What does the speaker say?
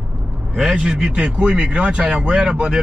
Regis Bittencourt, imigrante, Anhanguera, Bandeira.